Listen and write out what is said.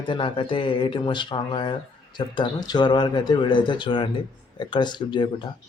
అయితే నాకైతే ఏ team strong చెప్తాను. చివరి వరకు అయితే వీడియో అయితే చూడండి, ఎక్కడ స్కిప్ చేయకుండా.